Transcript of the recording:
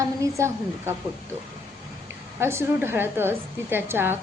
यामिनीचा हुंदका फुटतो. अश्रू ढाळतच ती त्याच्या.